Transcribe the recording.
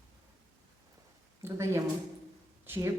Додаємо чіп.